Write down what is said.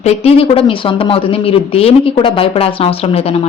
ప్రతిదీ కూడా మీ సొంతం అవుతుంది. మీరు దేనికి కూడా భయపడాల్సిన అవసరం లేదన్నమాట.